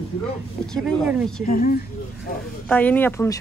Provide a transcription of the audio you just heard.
2022. Daha yeni yapılmış.